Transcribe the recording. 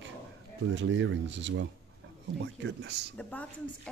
The little earrings as well. Oh my goodness. The buttons.